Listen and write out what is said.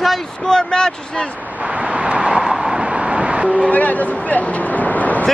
How you score mattresses. Oh my god, it doesn't fit.